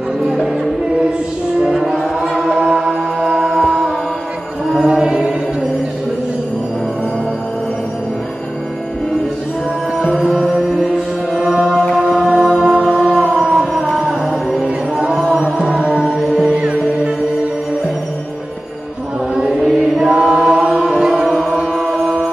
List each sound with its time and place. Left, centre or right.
1.6 s music: centre
4.8 s choir: centre
10.2 s music: centre
11.4 s mantra: centre
11.9 s music: centre
13.3 s a sound: centre
13.9 s music: centre
19.5 s chant: centre
21.3 s music: centre